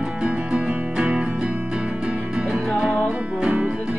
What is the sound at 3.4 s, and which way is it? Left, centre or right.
Music, centre.